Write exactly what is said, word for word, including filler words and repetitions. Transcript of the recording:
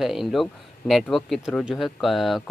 इन लोग नेटवर्क के थ्रू जो है।